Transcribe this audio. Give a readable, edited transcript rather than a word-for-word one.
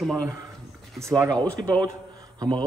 Schon mal das Lager ausgebaut, haben wir.